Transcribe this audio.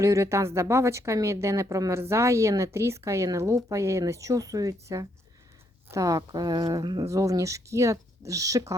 Поліуретан з добавочками, де не промерзає, не тріскає, не лопає, не зчосується. Так, зовні шкіра шикарна.